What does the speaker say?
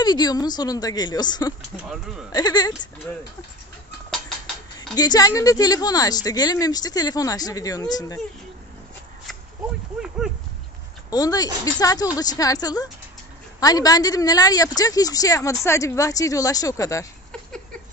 Videomun sonunda geliyorsun. Harbi mi? Evet. Geçen gün de telefon açtı. Gelememişti, telefon açtı videonun içinde. Onu da bir saat oldu çıkartalı. Hani ben dedim neler yapacak, hiçbir şey yapmadı. Sadece bir bahçeyi dolaştı, o kadar.